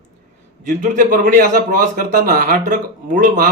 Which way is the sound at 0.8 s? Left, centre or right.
Right.